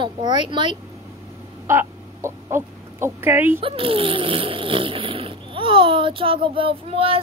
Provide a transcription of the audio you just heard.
Alright, mate? Okay. Oh, Taco Bell from last.